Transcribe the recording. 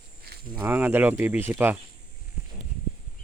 Mga dalawang PVC pa.